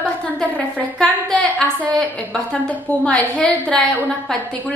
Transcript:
Bastante refrescante, hace bastante espuma el gel, trae unas partículas.